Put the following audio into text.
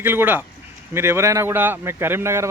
Vehicle కూడా మీరు ఎవరైనా కూడా మీకు కరీంనగర్.